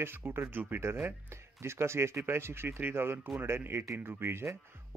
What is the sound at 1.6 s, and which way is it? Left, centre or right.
Speech, right.